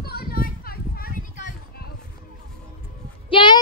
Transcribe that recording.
Yeah.